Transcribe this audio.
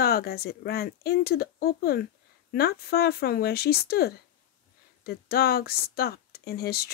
Dog as it ran into the open not far from where she stood. The dog stopped in his